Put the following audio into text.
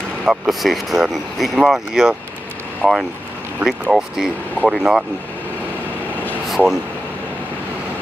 Abgefegt werden. Wie immer hier ein Blick auf die Koordinaten von